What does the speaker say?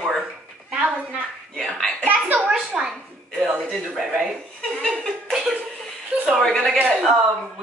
That was not. Yeah. That's the worst one. Yeah, the gingerbread, right? So we're gonna get,